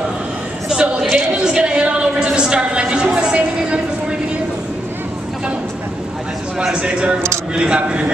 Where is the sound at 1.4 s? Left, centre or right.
Centre.